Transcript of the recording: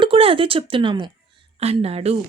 కూడా అదే చెప్తున్నాము అన్నాడు.